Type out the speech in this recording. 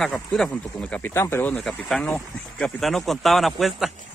Captura junto con el capitán, pero bueno, el capitán no contaba en la apuesta.